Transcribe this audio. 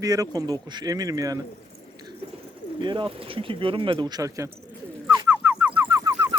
Bir yere kondu o kuş, eminim yani. Bir yere attı çünkü görünmedi uçarken.